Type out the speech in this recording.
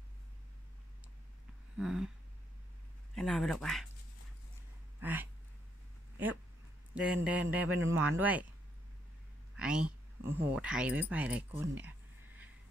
ไปนอนไปหรอกไป ไป เอ๊ะ เดินเดินเดินไปหนุนหมอนด้วย ไปโอ้โหไถไม่ไปเลยก้นเนี่ย